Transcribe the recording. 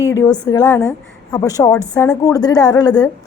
വീഡിയോസുകളാണ്. അപ്പോൾ ഷോർട്സാണ് കൂടുതൽ ഇടാറുള്ളത്.